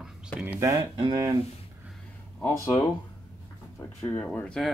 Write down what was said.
So you need that, and then also, if I can figure out where it's at.